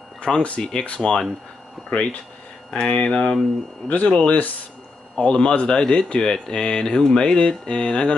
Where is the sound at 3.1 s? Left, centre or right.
Left.